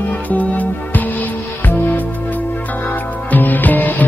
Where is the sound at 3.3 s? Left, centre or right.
Left.